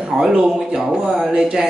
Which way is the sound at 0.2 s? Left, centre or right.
Right.